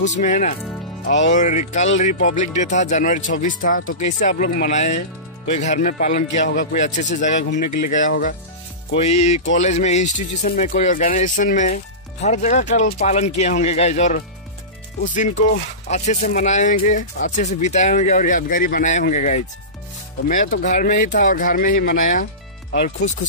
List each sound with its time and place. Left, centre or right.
0.0 s speech: left
7.6 s speech: left
7.9 s speech: left